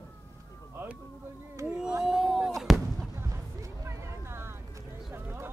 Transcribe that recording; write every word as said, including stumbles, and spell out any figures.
おお。